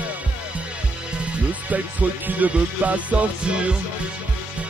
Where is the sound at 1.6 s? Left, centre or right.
Right.